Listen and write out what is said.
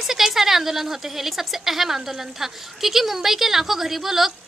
ऐसे कई सारे आंदोलन होते हैं, लेकिन सबसे अहम आंदोलन था क्योंकि मुंबई के लाखों गरीबों लोग।